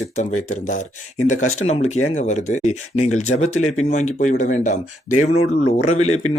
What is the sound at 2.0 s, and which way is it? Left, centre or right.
Speech, left.